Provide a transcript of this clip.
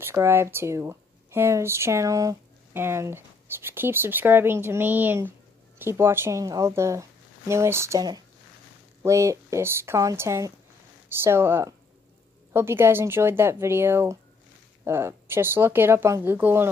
Subscribe to his channel and keep subscribing to me and keep watching all the newest and latest content. So, hope you guys enjoyed that video. Just look it up on Google and